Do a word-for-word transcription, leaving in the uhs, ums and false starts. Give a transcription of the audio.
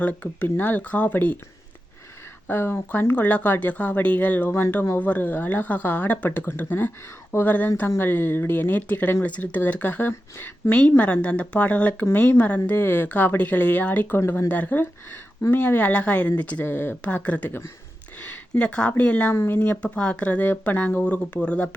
பின்னால் காவடி, கண்கொள்ளா காட்சி. காவடிகள் ஒவ்வொன்றும் ஒவ்வொரு அழகாக ஆடப்பட்டு கொண்டிருந்தன. ஒவ்வொருத்தரும் தங்களுடைய நேர்த்தி கடன்களை செலுத்துவதற்காக மெய் மறந்து, அந்த பாடல்களுக்கு மெய் மறந்து காவடிகளை ஆடிக்கொண்டு வந்தார்கள். உண்மையாகவே அழகாக இருந்துச்சு இது பார்க்குறதுக்கு. இந்த காவடியெல்லாம் இனி எப்போ பார்க்குறது, எப்போ நாங்கள் ஊருக்கு போகிறது? அப்படி.